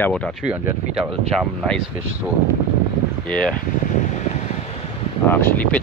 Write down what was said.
About a 300 feet, I will jam nice fish. So yeah, I actually.